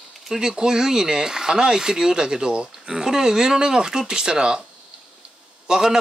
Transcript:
それでこういうふうにね、穴開いてるようだけど、これ上の根が太ってきたら分かんな